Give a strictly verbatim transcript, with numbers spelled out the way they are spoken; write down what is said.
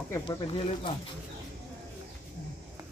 เก็บไว้เป็นที่ระลึกหน่อย